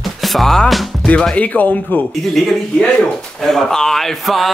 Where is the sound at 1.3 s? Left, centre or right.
Left.